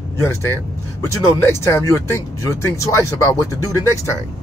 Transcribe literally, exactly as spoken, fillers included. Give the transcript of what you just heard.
You understand? But you know, next time you'll think, you'll think twice about what to do the next time.